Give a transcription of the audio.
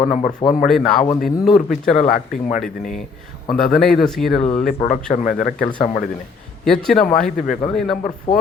Number phone ಮಾಡಿ. ನಾವೊಂದು 200 ಪಿಕ್ಚರಲ್ಲಿ acting ಮಾಡಿದ್ದೀನಿ, ಒಂದು 15 ಸೀರಿಯಲಲ್ಲಿ ಪ್ರೊಡಕ್ಷನ್ ಮ್ಯಾನೇಜರಾಗಿ ಕೆಲಸ ಮಾಡಿದ್ದೀನಿ. ಹೆಚ್ಚಿನ ಮಾಹಿತಿ ಬೇಕಂದರೆ ಈ ನಂಬರ್ ಫೋನ್.